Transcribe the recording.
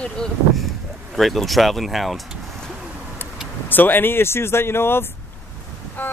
Great little traveling hound. So any issues that you know of?